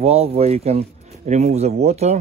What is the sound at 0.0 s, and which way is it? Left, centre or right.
Speech, right.